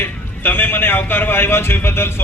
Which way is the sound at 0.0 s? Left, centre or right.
Left.